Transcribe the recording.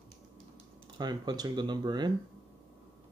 I'm punching the number in.